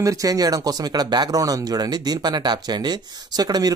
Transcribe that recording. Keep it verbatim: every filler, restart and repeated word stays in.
మీరు చేంజ్ చేయడం కోసం ఇక్కడ బ్యాక్గ్రౌండ్ ఉంది చూడండి, దీనిపైన ట్యాప్ చేయండి. సో ఇక్కడ మీరు